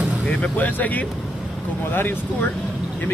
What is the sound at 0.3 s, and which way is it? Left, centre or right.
A man's voice, left.